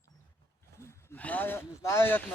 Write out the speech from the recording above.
Не знаю, як.